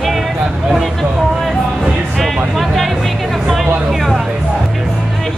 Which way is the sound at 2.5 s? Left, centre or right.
Centre.